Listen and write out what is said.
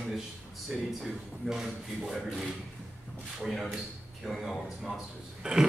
This city to millions of people every week, or, you know, just killing all of its monsters.